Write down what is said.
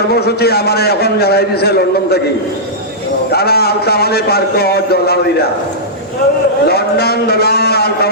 কর্মসূচি আমার এখন জানাই দিছে লন্ডন থেকে, তারা আলতাব আলী পার্ক দলাউইরা লন্ডন দলা।